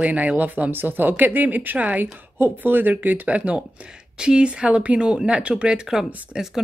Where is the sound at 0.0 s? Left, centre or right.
Right.